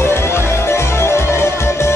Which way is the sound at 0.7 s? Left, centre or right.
Left.